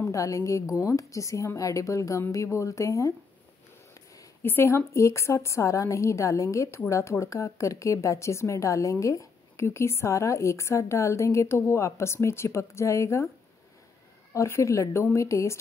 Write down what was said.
हम डालेंगे गोंद, जिसे हम एडिबल गम भी बोलते हैं। इसे हम एक साथ सारा नहीं डालेंगे, थोड़ा थोड़ा करके बैचेस में डालेंगे, क्योंकि सारा एक साथ डाल देंगे तो वो आपस में चिपक जाएगा और फिर लड्डों में टेस्ट।